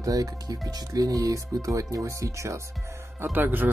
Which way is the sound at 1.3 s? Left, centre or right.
Right.